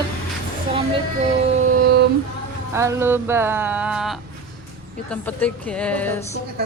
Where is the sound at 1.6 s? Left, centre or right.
Right.